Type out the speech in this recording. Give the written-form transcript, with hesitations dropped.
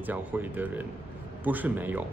教会的人，不是没有。